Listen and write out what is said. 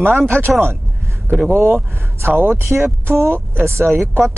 48,000원. 그리고 45 TFSI.